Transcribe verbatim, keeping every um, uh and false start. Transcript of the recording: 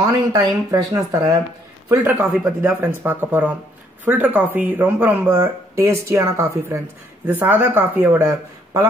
Morning time freshness தர filter coffee பற்றி தான் ஃப்ரெண்ட்ஸ் பார்க்க போகிறோம். ஃபில்டர் காஃபி ரொம்ப ரொம்ப டேஸ்டியான காஃபி ஃப்ரெண்ட்ஸ். இது சாதா காஃபியோட பல